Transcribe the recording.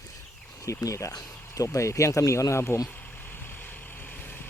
คลิปนี้ก็จบไปเพียงเท่านี้ก่อนนะครับผม